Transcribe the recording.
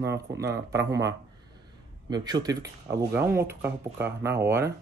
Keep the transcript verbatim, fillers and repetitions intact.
Na, na, pra arrumar. Meu tio teve que alugar um outro carro pro carro na hora.